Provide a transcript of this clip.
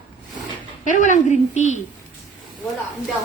Pero walang green tea. Wala, hindi ako.